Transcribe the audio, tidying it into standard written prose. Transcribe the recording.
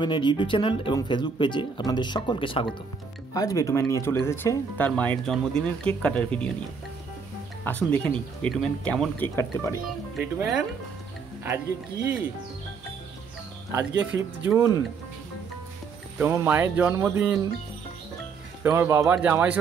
YouTube channel এবং Facebook পেজে আপনাদের সকলকে স্বাগত। আজ বেটুম্যান নিয়ে চলে এসেছে তার মায়ের জন্মদিনের কেক কাটার ভিডিও নিয়ে। আসুন দেখে নিই বেটুম্যান কেমন কেক কাটতে পারে। বেটুম্যান, আজকে কি? আজকে 5 জুন, তোমার মায়ের জন্মদিন, তোমার বাবার জামাই।